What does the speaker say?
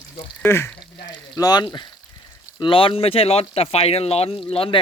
ยกแทบไม่ได้เลย ร้อน ร้อนไม่ใช่ร้อนแต่ไฟนะร้อนร้อนแดด